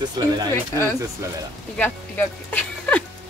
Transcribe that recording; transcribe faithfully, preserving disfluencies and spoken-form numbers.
ඉන්ෆ්ලුවෙන්සර්ස්ලා වෙලා. ටිකක් ටිකක්.